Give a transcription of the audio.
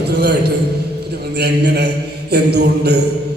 ായിട്ട് എങ്ങനെ, എന്തുകൊണ്ട്?